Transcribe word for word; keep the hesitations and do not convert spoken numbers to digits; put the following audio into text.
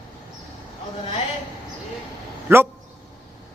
เอาไหน ลบ